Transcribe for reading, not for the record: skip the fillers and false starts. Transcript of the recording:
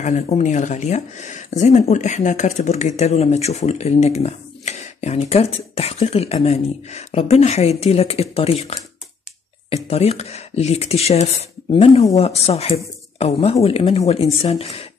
على الأمنية الغالية. زي ما نقول إحنا كارت برج الدلو لما تشوفوا النجمة، يعني كارت تحقيق الأماني. ربنا هيدي لك الطريق لاكتشاف من هو صاحب أو من هو الإنسان.